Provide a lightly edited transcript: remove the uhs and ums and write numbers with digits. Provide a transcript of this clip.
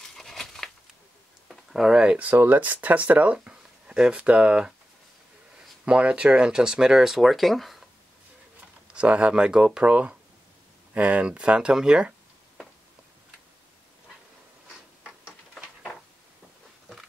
Alright, so let's test it out if the monitor and transmitter is working. So I have my GoPro and Phantom here.